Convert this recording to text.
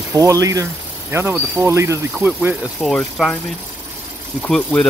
4 liter. Y'all know what the 4 liter is equipped with as far as timing? It's equipped with